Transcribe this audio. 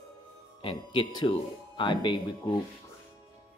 And get to iBaby Group.